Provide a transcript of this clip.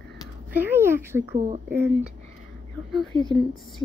Very actually cool, and I don't know if you can see.